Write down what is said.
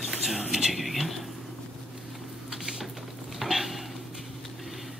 So let me check it again.